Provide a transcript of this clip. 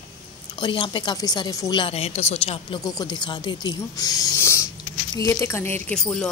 और यहाँ पे काफ़ी सारे फूल आ रहे हैं, तो सोचा आप लोगों को दिखा देती हूँ। ये थे कनेर के फूल।